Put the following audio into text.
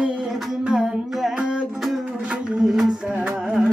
من یک گوشه سر.